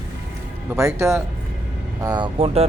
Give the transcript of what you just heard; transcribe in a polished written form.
তো বাইকটা কোনটার